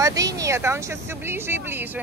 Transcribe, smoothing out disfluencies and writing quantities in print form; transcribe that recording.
Воды нет, а он сейчас все ближе и ближе.